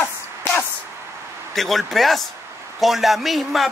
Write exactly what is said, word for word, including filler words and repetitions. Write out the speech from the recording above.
Paz, te golpeás con la misma.